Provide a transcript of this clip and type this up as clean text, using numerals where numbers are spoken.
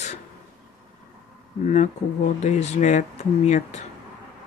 На кого да излеят помията.